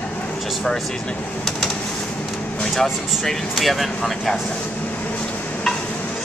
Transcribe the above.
Just for our seasoning. And we toss them straight into the oven on a cast iron.